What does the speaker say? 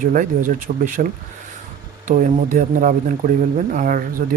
জুলাই 2024 সাল। তো এর মধ্যে আপনারা আবেদন করে ফেলবেন। আর যদি